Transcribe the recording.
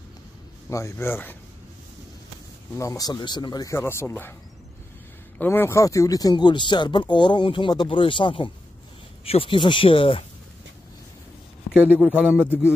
الله يبارك، اللهم صل وسلم عليك يا رسول الله. المهم خاوتي وليت نقول السعر بالاورو وأنتم دبروا لسانكم. شوف كيفاش كاين اللي يقول لك على ما.